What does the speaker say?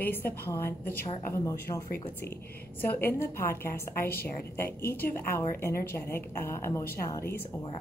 Based upon the chart of emotional frequency. So in the podcast, I shared that each of our energetic emotionalities or